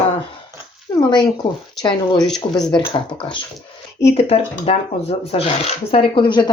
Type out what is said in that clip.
Ну, маленьку чайну ложечку без верха поки що. І тепер дам зажарку. Зараз, коли вже дам.